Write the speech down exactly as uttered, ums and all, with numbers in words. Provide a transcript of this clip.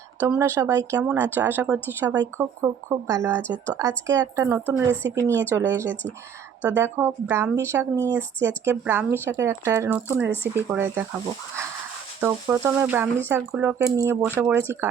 তোমরা সবাই কেমন আছো? আশা করছি সবাই খুব খুব খুব ভালো আছো। তো আজকে একটা নতুন রেসিপি নিয়ে চলে এসেছি। তো দেখো, ব্রাহ্মী শাক নিয়ে এসেছি। আজকে ব্রাহ্মী শাকের একটা নতুন রেসিপি করে দেখাবো। তো প্রথমে ব্রাহ্মী শাকগুলোকে নিয়ে বসে পড়েছি।